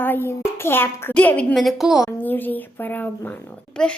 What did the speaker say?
Кепка. Де від мене клон? Мені вже їх пора обманувати. Пише.